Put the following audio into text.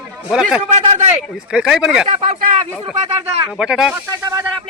बोला. काय? 20 रुपये अर्धा आहे. काही पण घ्या. पावटा, पावटा, 20 रुपये अर्धा. बटाटा? स्वस्ताचा बाजार आपल्या.